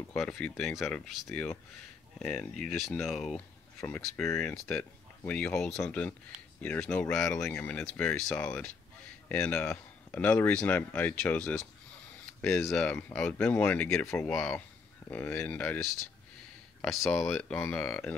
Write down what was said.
Quite a few things out of steel, and you just know from experience that when you hold something, there's no rattling. I mean, it's very solid. And another reason I chose this is I've been wanting to get it for a while, and I saw it on in